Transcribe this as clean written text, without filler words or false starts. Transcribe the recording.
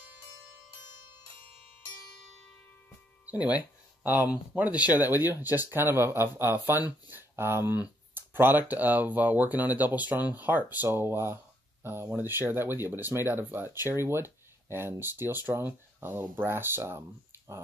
So anyway, wanted to share that with you. It's just kind of a fun product of working on a double strung harp. So I wanted to share that with you. But it's made out of cherry wood and steel strung, a little brass.